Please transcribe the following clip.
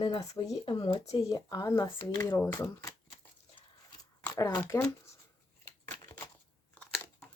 Не на свої емоції, а на свій розум. Раки.